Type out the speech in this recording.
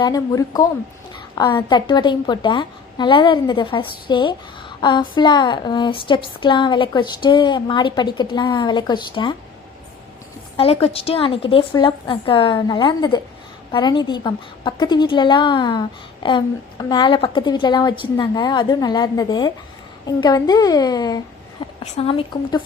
முறுக்கும் தட்டு வடையும் போட்டேன். நல்லா தான் இருந்தது. ஃபஸ்ட் டே ஃபுல்லாக ஸ்டெப்ஸ்க்கெலாம் விளக்கு வச்சுட்டு மாடி படிக்கட்டுலாம் விளக்கு வச்சுட்டேன். விளக்கு வச்சுட்டு அன்றைக்கி டே ஃபுல்லாக நல்லா இருந்தது. பரணி தீபம் பக்கத்து வீட்டிலலாம் மேலே பக்கத்து வீட்டிலலாம் வச்சுருந்தாங்க, அதுவும் நல்லா இருந்தது. இங்கே வந்து சாமி கும்பிட்டு.